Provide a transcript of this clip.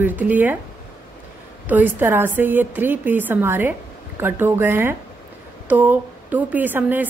Width ली है। तो इस तरह से ये 3 पीस हमारे कट हो गए हैं। तो 2 पीस हमने।